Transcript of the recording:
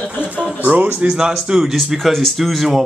Roast is not stew just because it stews in one.